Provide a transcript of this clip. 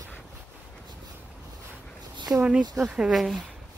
Qué bonito se ve.